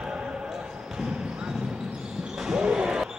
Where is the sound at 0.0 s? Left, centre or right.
Centre.